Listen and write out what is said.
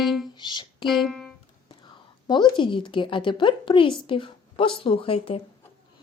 Ніжки. Молодці, дітки, а тепер приспів. Послухайте.